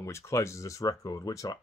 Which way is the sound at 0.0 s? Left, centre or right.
Left.